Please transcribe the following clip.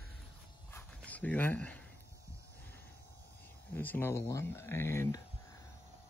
See that? There's another one, and